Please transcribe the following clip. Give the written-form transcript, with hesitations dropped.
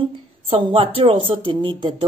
Some water also to knead the dough.